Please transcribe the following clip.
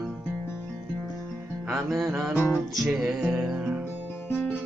I'm in an old chair.